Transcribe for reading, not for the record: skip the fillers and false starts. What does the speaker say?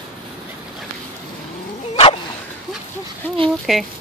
Oh, okay.